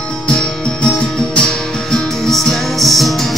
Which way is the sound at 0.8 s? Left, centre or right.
Centre.